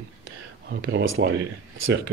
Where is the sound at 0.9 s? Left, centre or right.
Right.